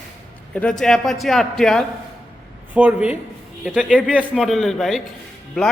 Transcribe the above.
এটা হচ্ছে Apache RTR 4V, এটা এবিএস মডেলের বাইক, ব্ল্যাক।